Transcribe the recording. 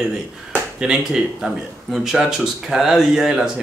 Tienen que ir también. Muchachos, cada día de la semana.